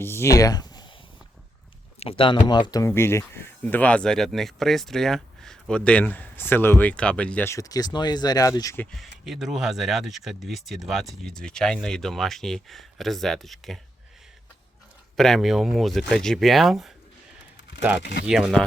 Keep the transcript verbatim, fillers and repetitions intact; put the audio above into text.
Є в даному автомобілі два зарядних пристрої. Один силовий кабель для швидкісної зарядочки і друга зарядочка двісті двадцять від звичайної домашньої розеточки. Преміум музика J B L. Так, є в нас.